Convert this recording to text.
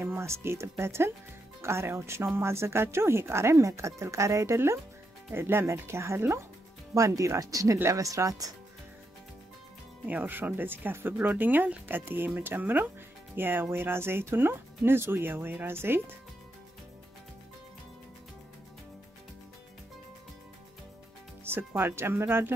የማስጌጥበትን ቃሪያዎች ነው የማዘጋጀው። ይሄ ቃሪያ የሚያቃጥል ቃሪያ አይደለም፣ ለመልክ ያህል ነው። ባንዲራችንን ለመስራት ያው እርሾ እንደዚህ ከፍ ብሎልኛል። ቀጥዬ የምጨምረው የወይራ ዘይቱን ነው። ንጹህ የወይራ ዘይት፣ ስኳር ጨምራለሁ።